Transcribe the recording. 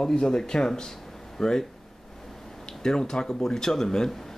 All these other camps, right? They don't talk about each other, man.